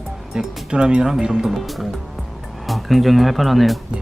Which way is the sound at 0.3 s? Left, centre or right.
Centre.